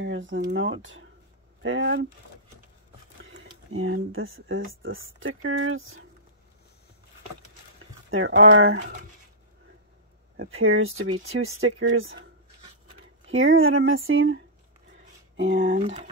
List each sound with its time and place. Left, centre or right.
0.0 s speech: right
3.3 s speech: right
8.1 s speech: right
10.3 s speech: right
13.3 s speech: right
15.7 s speech: right